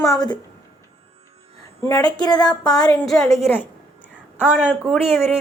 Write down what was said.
நடக்கிறதா பார் என்று அழுகிறாய். ஆனால் கூடிய விரைவில்.